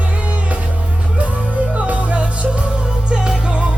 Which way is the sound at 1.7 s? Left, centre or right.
Right.